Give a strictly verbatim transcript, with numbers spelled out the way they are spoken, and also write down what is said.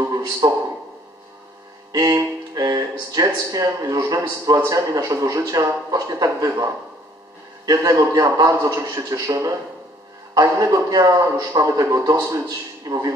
Już spokój. I z dzieckiem i różnymi sytuacjami naszego życia właśnie tak bywa. Jednego dnia bardzo czymś się cieszymy, a innego dnia już mamy tego dosyć i mówimy: